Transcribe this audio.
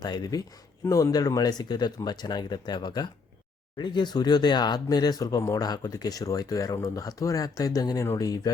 ಇದ್ದೀವಿ. ಇನ್ನು ಒಂದೆರಡು ಮಳೆ ಸಿಕ್ಕಿದ್ರೆ ತುಂಬ ಚೆನ್ನಾಗಿರುತ್ತೆ. ಆವಾಗ ಬೆಳಿಗ್ಗೆ ಸೂರ್ಯೋದಯ ಆದಮೇಲೆ ಸ್ವಲ್ಪ ಮೋಡ ಹಾಕೋದಕ್ಕೆ ಶುರುವಾಯಿತು. ಅರೌಂಡ್ ಒಂದು 10:30 ಆಗ್ತಾ ಇದ್ದಂಗೆ ನೋಡಿ.